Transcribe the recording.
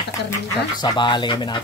Sabali kami na.